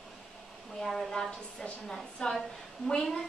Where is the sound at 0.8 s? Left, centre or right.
Centre.